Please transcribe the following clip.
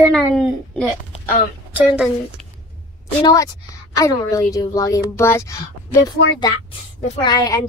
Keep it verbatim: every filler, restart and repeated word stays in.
Turn on, um, turn the, you know what? I don't really do vlogging, but before that, before I end.